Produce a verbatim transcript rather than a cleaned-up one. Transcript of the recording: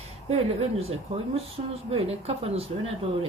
Böyle önünüze koymuşsunuz. Böyle kafanızı öne doğru.